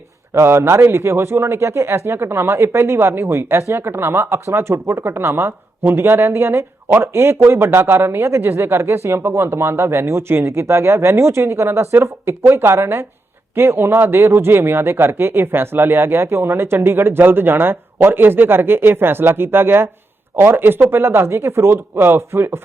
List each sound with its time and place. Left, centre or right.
0.3 s a man's voice: right